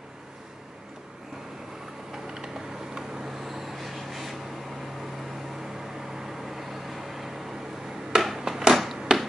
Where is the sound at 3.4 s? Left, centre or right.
Centre.